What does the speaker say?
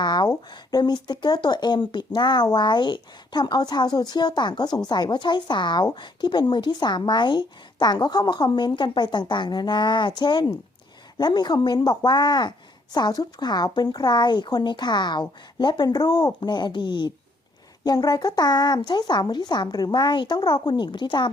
ว โดยมีสติกเกอร์ตัว M ปิดหน้าไว้ทำเอาชาวโซเชียลต่างก็สงสัยว่าใช่สาวที่เป็นมือที่สามไหม ต่างก็เข้ามาคอมเมนต์กันไปต่างๆ นานา เช่น และมีคอมเมนต์บอกว่า สาวชุดขาวเป็นใคร คนในข่าว และเป็นรูปในอดีต อย่างไรก็ตาม ใช่สาวมือที่สามหรือไม่ ต้องรอคุณหนิงปณิตา